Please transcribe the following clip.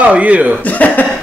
Oh, you.